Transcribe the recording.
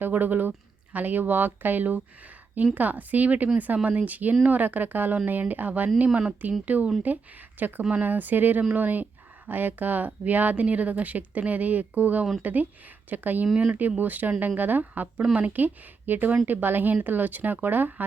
పుట్టగొడుగులు, అలాగే వాక్కాయలు, ఇంకా సి విటమిన్కి సంబంధించి ఎన్నో రకరకాలు ఉన్నాయండి. అవన్నీ మనం తింటూ ఉంటే చక్కగా మన శరీరంలోని ఆ యొక్క వ్యాధి నిరోధక శక్తి అనేది ఎక్కువగా ఉంటుంది. చక్కగా ఇమ్యూనిటీ బూస్ట్ అంటాం కదా, అప్పుడు మనకి ఎటువంటి బలహీనతలు వచ్చినా కూడా.